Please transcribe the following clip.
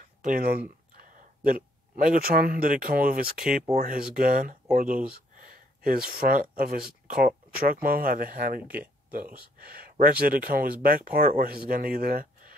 Even though Megatron didn't come with his cape or his gun or his front of his car, truck mode. I didn't have to get those. Ratchet didn't come with his back part or his gun either.